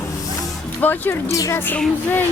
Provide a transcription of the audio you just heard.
В очереді ретро-музей.